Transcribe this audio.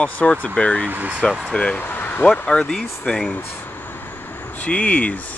All sorts of berries and stuff today. What are these things? Jeez.